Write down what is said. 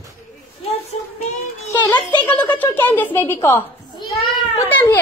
You have so many. Okay, let's take a look at your candies, baby ko. Put them here.